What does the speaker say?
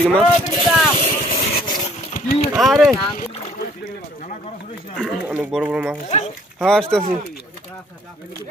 মাছ। আরে অনেক বড় বড় মাছ আছে। হ্যাঁ আসতেছি।